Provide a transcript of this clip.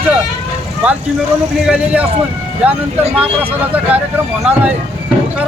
पालखी मिरवणूक निघालेली असून यानंतर महाप्रसादाचा कार्यक्रम होणार आहे.